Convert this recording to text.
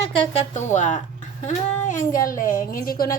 Nakakatuwa. Ay, ang galing. Hindi ko na